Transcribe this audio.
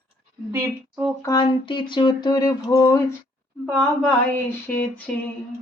দিব্যকান্তি চতুর্ভুজ বাবা এসেছে।